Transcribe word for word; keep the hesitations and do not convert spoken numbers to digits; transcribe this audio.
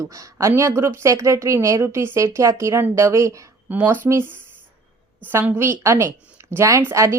અન્ય group secretary નેરુતિ શેઠિયા, કિરણ દવે, મોસમી સંઘવી અને જાયન્ટ્સ આદિ.